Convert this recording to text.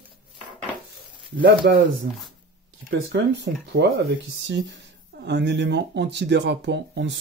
La base qui pèse quand même son poids, avec ici un élément antidérapant en dessous.